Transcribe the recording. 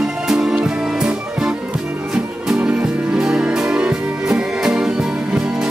(no speech)